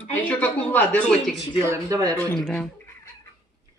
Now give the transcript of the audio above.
А еще как у Влады ротик сделаем. Давай ротик. Да.